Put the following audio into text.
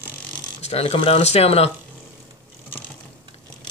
Starting to come down to stamina.